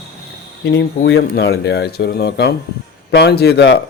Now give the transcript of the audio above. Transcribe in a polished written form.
ഇനിയും പൂയം നാളിന്റെ ആഴ്ച നോക്കാം. പ്ലാൻ ചെയ്ത